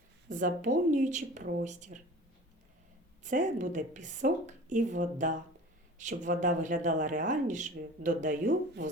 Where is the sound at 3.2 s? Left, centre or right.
Right.